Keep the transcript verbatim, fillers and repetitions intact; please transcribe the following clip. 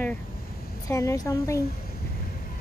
Or ten or something.